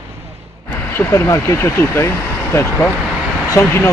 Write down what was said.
W supermarkecie tutaj, w Tesco, są.